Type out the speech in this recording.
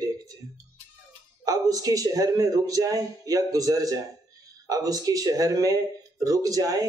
देखते हैं। अब उसकी शहर में रुक जाएं या गुजर जाएं, अब उसकी शहर में रुक जाएं।